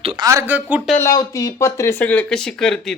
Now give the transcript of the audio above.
तू अर्ग कुठं लावती पत्रे सगळे कशी करती?